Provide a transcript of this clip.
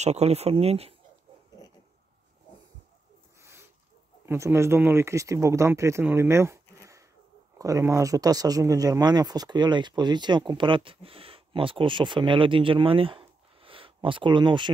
Așa californieni. Mulțumesc domnului Cristi Bogdan, prietenului meu, care m-a ajutat să ajung în Germania. Am fost cu el la expoziție, am cumpărat mascul și o femelă din Germania. Masculul.